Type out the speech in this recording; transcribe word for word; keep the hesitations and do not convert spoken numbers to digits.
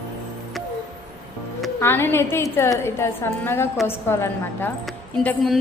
Onion అయితే ఇట్లా ఇట్లా సన్నగా కోసుకోవాలన్నమాట. ఇంతకుముందు.